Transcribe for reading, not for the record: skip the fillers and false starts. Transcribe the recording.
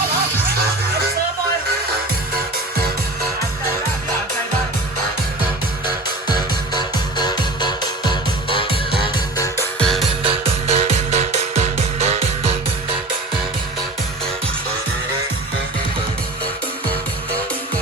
(no speech)